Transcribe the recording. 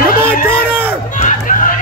Come on, Connor!